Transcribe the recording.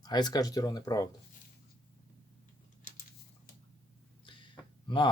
Хай скажуть руни правду.